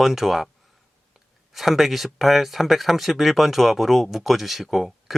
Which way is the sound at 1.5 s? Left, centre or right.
Centre.